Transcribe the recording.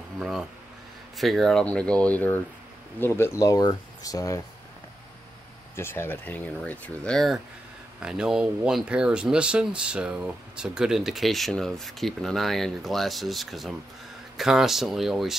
I'm going to figure out I'm going to go either a little bit lower, because I just have it hanging right through there. I know one pair is missing, so it's a good indication of keeping an eye on your glasses, because I'm constantly always